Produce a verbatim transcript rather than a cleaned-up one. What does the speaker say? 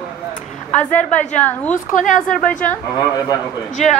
Azerbaycan. Vous connaissez Azerbaïdjan? Aha, Azerbaïdjan, on connaît. Je.